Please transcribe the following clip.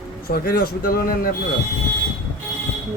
সরকারি হসপিটালও নেন না আপনারা?